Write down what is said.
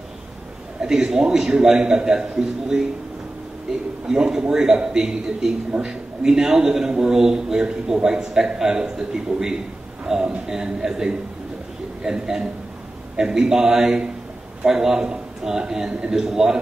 I think as long as you're writing about that truthfully, you don't have to worry about it being commercial. We now live in a world where people write spec pilots that people read, and we buy quite a lot of them, and there's a lot of